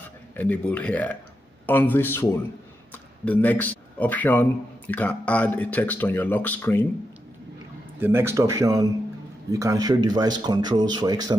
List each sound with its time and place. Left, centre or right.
0.4 s speech: centre
8.0 s speech: centre